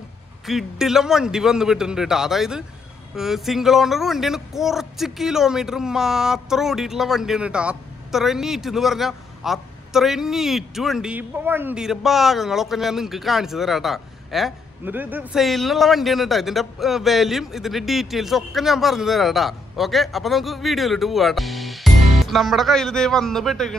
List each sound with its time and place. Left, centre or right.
0.5 s speech: centre